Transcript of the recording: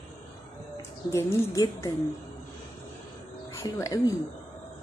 جميل جدا، حلو قوي.